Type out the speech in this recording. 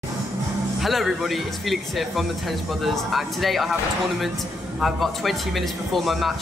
Hello everybody, it's Felix here from the Tennis Brothers, and today I have a tournament. I have about 20 minutes before my match.